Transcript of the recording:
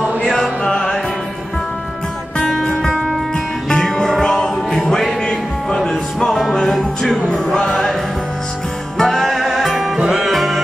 Your life, you were only waiting for this moment to arise. Blackbird.